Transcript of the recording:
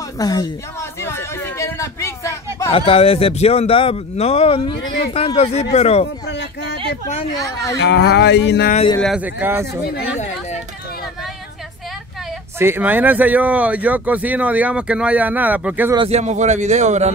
Ay. Digamos así, hoy si quiere una pizza, va. Hasta decepción da, no, no tanto así, pero... Compra la caja de pan, ahí. Ajá, ahí nadie le hace caso. Sí, imagínense yo cocino, digamos que no haya nada, porque eso lo hacíamos fuera de video, ¿verdad?